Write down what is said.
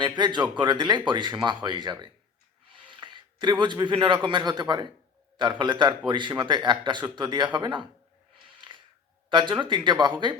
মেপে যোগ করে দিলেই পরিসীমা হয়ে যাবে। ত্রিভুজ বিভিন্ন রকমের হতে পারে, তার ফলে তার পরিসীমাতে একটা সূত্র দেওয়া হবে না, তার জন্য তিনটে বাহুকেই।